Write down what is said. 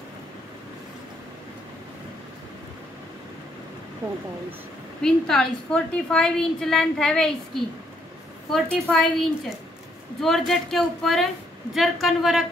45। 45, 45 inch length है वे इसकी, 45 inch. Georgette के ऊपर जरकन वर्क।